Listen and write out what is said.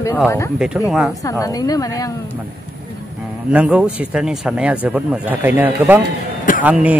बे नङाना? बेथ' नङा। साननानैनो माने आं नोंगौ, सिस्टारनि साननाया जोबोद मोजां। थाखायनो गोबां आंनि।